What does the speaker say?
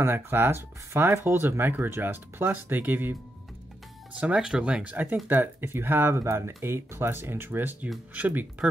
On that clasp, 5 holes of microadjust, plus they give you some extra links. I think that if you have about an 8+ inch wrist, you should be